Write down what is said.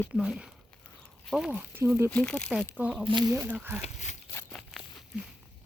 หน่อย โอ้ ทิวลิปนี่ก็แตกกอออกมาเยอะแล้วค่ะ